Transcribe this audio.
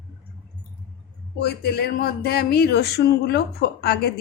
ওই তেলের মধ্যে আমি রসুনগুলো আগে।